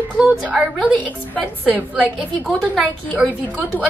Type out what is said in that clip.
Clothes are really expensive. Like if you go to Nike or if you go to